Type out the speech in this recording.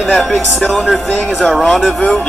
That big cylinder thing is our rendezvous?